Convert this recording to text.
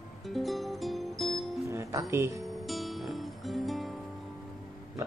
Tắt đi. Bật.